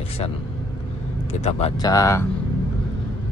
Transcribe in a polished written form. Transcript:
Kita baca.